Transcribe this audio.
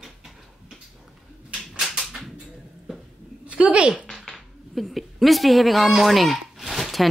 Scoopy! Been misbehaving all morning.